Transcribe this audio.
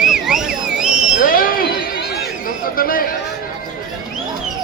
ఏయ్! దొక్కుతున్నాయి.